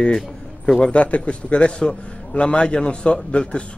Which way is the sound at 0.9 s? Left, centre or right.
Left.